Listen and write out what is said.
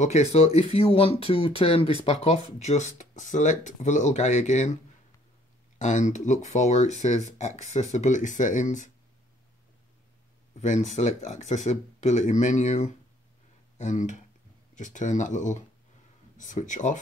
Okay, so if you want to turn this back off, just select the little guy again and look for where it says accessibility settings, then select accessibility menu and just turn that little switch off.